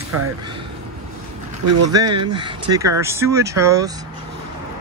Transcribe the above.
Pipe. We will then take our sewage hose.